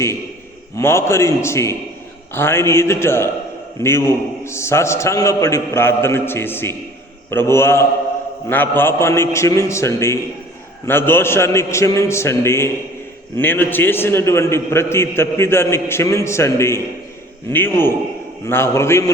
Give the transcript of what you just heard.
మోకరించి ఆయన ఎదుట నీవు సాష్టాంగపడి ప్రార్థన చేసి, ప్రభువా, నా పాపాన్ని క్షమించండి, నా దోషాన్ని క్షమించండి, నేను చేసినటువంటి ప్రతి తప్పిదాన్ని క్షమించండి, నీవు నా హృదయం.